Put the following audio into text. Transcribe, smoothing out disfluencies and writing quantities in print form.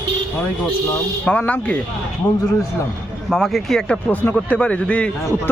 ওয়ালাইকুম আসসালাম। মামার নাম কি? মঞ্জুরুল ইসলাম। মামাকে কি একটা প্রশ্ন করতে পারি? যদি উত্তর